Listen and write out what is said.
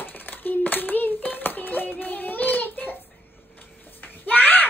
Tin, tirin, tin, tirin, tin. Yeah!